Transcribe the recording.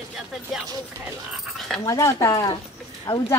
जामुन खाइला। मजा होता। और।